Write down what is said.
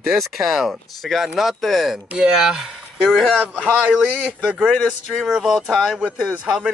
Discounts. We got nothing. Yeah. Here we have Hylie, the greatest streamer of all time, with his how many